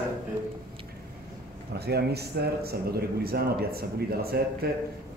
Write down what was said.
Buonasera mister, Salvatore Gulisano, Piazza Pulita la 7.